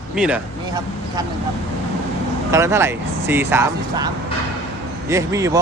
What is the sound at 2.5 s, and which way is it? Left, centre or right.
Speech, centre.